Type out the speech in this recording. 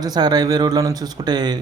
Sagar highway రోడ్లో నుంచి చూసుకుంటే.